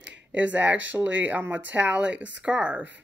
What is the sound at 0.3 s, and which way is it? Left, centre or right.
Speech, right.